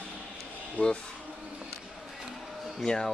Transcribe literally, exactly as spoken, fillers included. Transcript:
Woof. Meow.